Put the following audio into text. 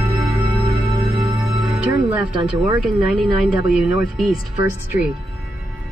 Turn left onto Oregon 99W Northeast 1st Street.